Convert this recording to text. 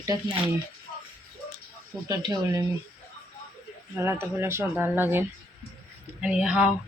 भेटत नाही. कुठं ठेवले मी? मला आता पहिला शोधायला लागेल. आणि हा.